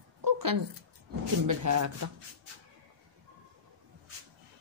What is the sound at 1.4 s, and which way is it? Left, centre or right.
Speech, right.